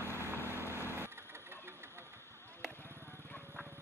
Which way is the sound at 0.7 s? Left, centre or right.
Left.